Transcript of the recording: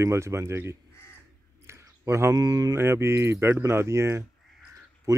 Mulch बन जाएगी। और हमने अभी बेड बना दिए हैं। पूरी।